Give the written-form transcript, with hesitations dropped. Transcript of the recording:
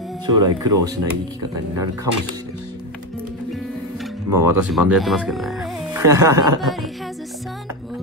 将来苦労しない生き方になるかもしれない。まあ私バンドやってますけどね。